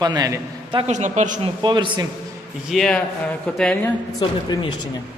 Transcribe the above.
Панелі. Також на першому поверсі є котельня, підсобне приміщення.